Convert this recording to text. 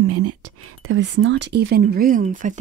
Minute, there was not even room for